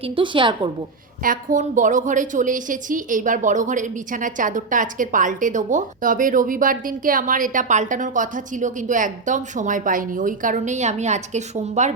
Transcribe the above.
কিন্তু শেয়ার করব। এখন বড় ঘরে চলে এসেছি। এইবার বড় ঘরের বিছানার চাদরটা আজকে পাল্টে দেবো। তবে রবিবার দিনকে আমার এটা পাল্টানোর কথা ছিল, কিন্তু একদম সময় পাইনি। ওই কারণেই আমি আজকে সোমবার।